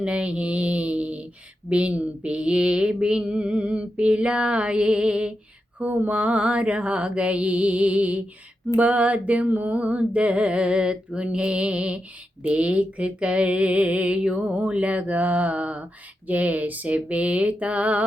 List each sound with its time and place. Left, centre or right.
0.0 s mantra: right
5.8 s mantra: right; by 14.5 s centre
14.5 s mantra: right